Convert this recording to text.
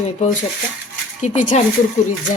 तुम्ही पाहू शकता किती छान कुरकुरीत झालं.